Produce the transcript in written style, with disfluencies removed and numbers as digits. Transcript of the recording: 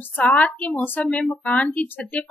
बरसात के मौसम में मकान की छतें।